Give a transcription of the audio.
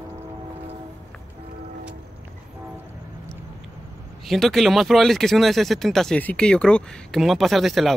Siento que lo más probable es que sea una S70C, así que yo creo que me voy a pasar de este lado.